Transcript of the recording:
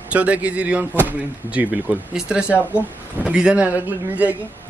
14 KG rayon 4 print. जी बिल्कुल। इस तरह से आपको डिजाइन अलग अलग मिल जाएगी।